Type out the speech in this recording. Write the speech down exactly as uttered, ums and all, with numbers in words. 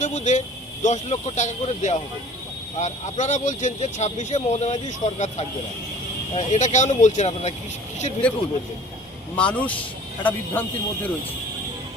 বুথে দশ লক্ষ টাকা করে দেওয়া হবে। আর আপনারা বলছেন যে ছাব্বিশে মমতা ব্যানার্জি সরকার থাকবে না, আহ, এটা কেন বলছেন আপনারা? কিস- কিসের ভিত্তিতে বলছেন? মানুষ একটা বিভ্রান্তির মধ্যে রয়েছে।